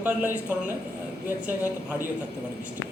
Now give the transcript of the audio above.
Localise ধরনের দু এক জায়গায় হয়তো ভারীও থাকতে পারে বৃষ্টি।